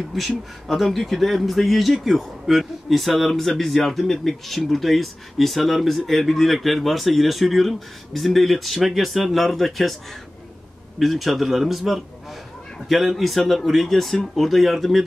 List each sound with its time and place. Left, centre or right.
0.7 s a man's voice: centre
11.0 s a man's voice: centre